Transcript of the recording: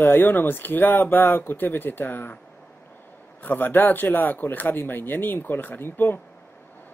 ראיון המזכירה באה, כותבת את החוות דעת שלה, כל אחד עם העניינים, כל אחד עם פה.